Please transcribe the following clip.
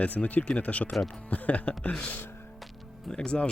Але тільки не те, що треба. Ну, як завжди.